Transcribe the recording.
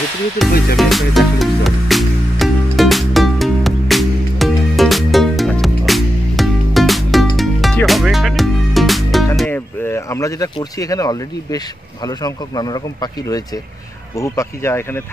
ভেতরে ভেতরে হয়েছে, আমি আপনাকে দেখালে বুঝতে পারবেন। আচ্ছা, কি হবে এখানে? এখানে আমরা যেটা করছি, এখানে অলরেডি বেশ ভালো সংখ্যক নানা রকম পাখি রয়েছে, বহু পাখি যা এখানে।